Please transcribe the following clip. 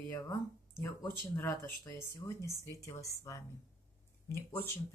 Я очень рада, что я сегодня встретилась с вами. Мне очень